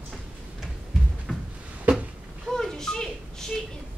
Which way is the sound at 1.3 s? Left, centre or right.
Centre.